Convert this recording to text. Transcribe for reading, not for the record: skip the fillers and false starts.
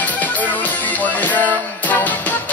El último aliento.